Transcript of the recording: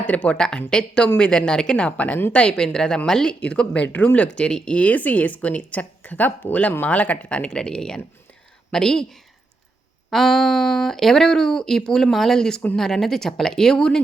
రాత్రిపూట అంటే 9:30కి నా పనంతా అయిపోయిన తర్వాత మళ్ళీ ఇదిగో బెడ్రూమ్లోకి చేరి ఏసీ వేసుకొని చక్కగా పూల మాల కట్టడానికి రెడీ అయ్యాను. మరి ఎవరెవరు ఈ పూల మాలలు తీసుకుంటున్నారన్నది చెప్పలే. ఏ ఊరు నుంచి.